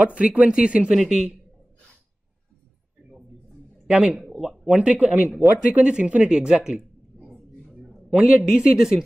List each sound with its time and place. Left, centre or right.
0.0 s speech: right
0.9 s speech: centre
3.8 s speech: centre
4.2 s a sound: centre
4.5 s speech: centre
7.2 s a sound: centre
7.7 s a woman's voice: centre